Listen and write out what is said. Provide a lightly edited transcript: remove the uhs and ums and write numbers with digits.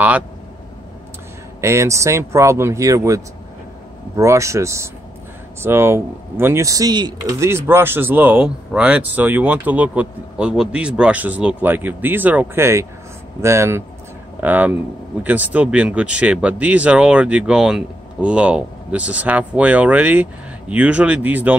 Hot. And same problem here with brushes. So when you see these brushes low, right, so you want to look what these brushes look like. If these are okay, then we can still be in good shape, but these are already going low. This is halfway already. Usually these don't